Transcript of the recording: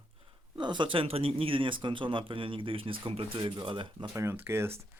No, zaczęto, nigdy nie skończona, pewnie nigdy już nie skompletuję go, ale na pamiątkę jest.